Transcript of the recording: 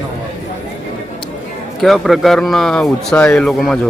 કેવા પ્રકારના ઉત્સાહ એ લોકોમાં જોવા?